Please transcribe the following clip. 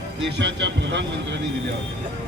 देशाच्या प्रधानमंत्र्यांनी दिल्या होत्या.